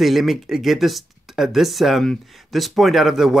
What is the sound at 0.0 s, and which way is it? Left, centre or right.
Speech, centre.